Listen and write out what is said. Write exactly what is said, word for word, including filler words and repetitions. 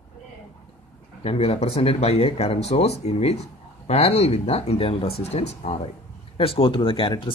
Can be represented by a current source in which parallel with the internal resistance R I. Let's go through the characteristics.